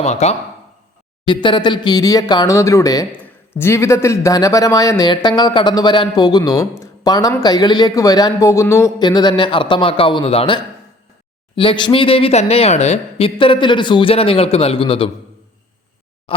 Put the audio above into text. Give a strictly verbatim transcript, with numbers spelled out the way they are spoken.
അർത്ഥമാക്കാം. ഇത്തരത്തിൽ കീരിയെ കാണുന്നതിലൂടെ ജീവിതത്തിൽ ധനപരമായ നേട്ടങ്ങൾ കടന്നു വരാൻ പോകുന്നു, പണം കൈകളിലേക്ക് വരാൻ പോകുന്നു എന്ന് തന്നെ അർത്ഥമാക്കാവുന്നതാണ്. ലക്ഷ്മി ദേവി തന്നെയാണ് ഇത്തരത്തിലൊരു സൂചന നിങ്ങൾക്ക് നൽകുന്നതും.